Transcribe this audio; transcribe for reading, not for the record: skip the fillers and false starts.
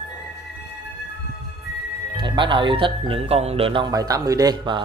Bác nào yêu thích những con Denon 780D và